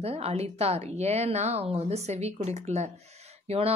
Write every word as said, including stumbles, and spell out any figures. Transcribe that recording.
அழித்தார். ஏன்னா அவங்க வந்து செவி கொடுக்கல. யோனா.